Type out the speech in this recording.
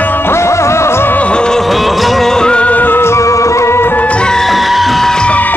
हो।